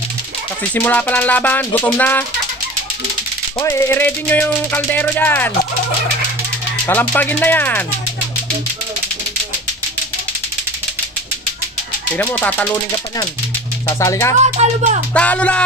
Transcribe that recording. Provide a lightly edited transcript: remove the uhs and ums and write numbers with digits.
Kasi simula pa lang laban, gutom na. Hoy, i-ready nyo yung kaldero dyan. Kalampagin na yan. Tingnan mo, tatalunin ka pa niyan. Sasali ka? Oh, talo ba? Talo na!